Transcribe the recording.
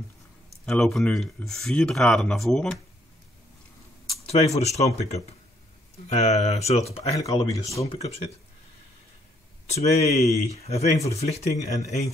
Er lopen nu 4 draden naar voren. 2 voor de stroompick-up. Zodat op eigenlijk alle wielen stroompick-up zit. 1 voor de verlichting en 1.